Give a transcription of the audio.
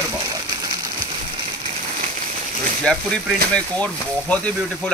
तो जयपुरी प्रिंट में एक और बहुत ही ब्यूटीफुल।